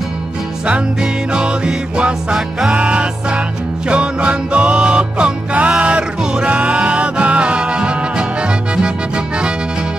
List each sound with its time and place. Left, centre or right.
1.3 s music: centre